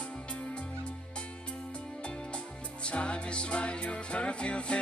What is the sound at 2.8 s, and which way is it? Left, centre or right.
Music, left.